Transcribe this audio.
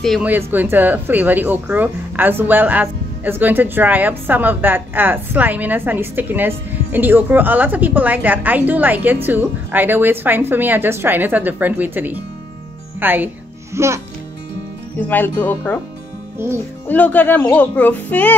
Same way it's going to flavor the okra, as well as it's going to dry up some of that sliminess and the stickiness in the okra. A lot of people like that. I do like it too. Either way, it's fine for me. I'm just trying it a different way today. Hi. Here's my little okra. Look at them okra fish.